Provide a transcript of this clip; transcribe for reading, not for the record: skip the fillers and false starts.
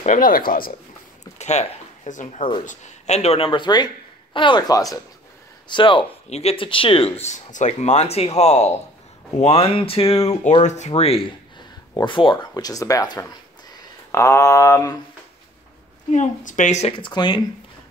We have another closet. Okay, his and hers. And door number 3, another closet. So you get to choose. It's like Monty Hall. 1, 2, or 3, or 4, which is the bathroom. You know, it's basic, it's clean.